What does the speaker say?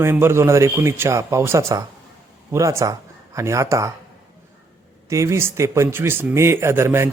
November 2019च्या पावसाचा, पुराचा आणि आता 23 ते 25 मे या दरम्यान.